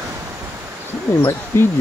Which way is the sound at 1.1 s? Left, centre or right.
Left.